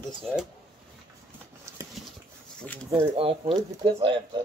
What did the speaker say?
This side. This is very awkward because I have to